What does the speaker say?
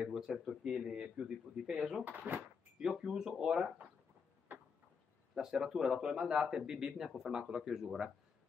200 kg e più di peso. Io ho chiuso, ora la serratura ha dato le mandate, il bip bip mi ha confermato la chiusura.